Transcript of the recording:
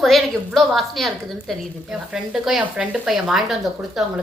போதே எனக்கு இவ்வளோ வாசனையாக இருக்குதுன்னு தெரியுது. என் ஃப்ரெண்டுக்கும் என் ஃப்ரெண்டு பையன் வாங்கிட்டு வந்து கொடுத்தவங்களுக்கு.